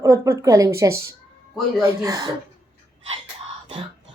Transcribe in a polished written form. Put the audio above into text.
ওলট পালট করে লাগবে শেষ। কই ওই জিনিসটা?